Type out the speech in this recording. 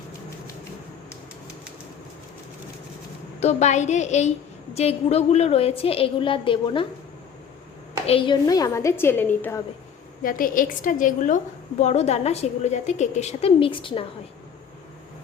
তো বাইরে এই যে গুঁড়োগুলো রয়েছে এগুলো আর দেবো না, এই জন্যই আমাদের চেলে নিতে হবে, যাতে এক্সট্রা যেগুলো বড় দানা সেগুলো যাতে কেকের সাথে মিক্সড না হয়।